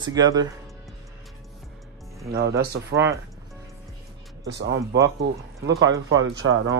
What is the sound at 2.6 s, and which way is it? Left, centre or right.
Speech, right.